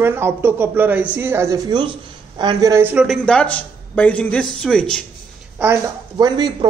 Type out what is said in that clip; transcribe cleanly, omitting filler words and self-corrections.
Optocoupler IC as a fuse, and we are isolating that by using this switch. And when we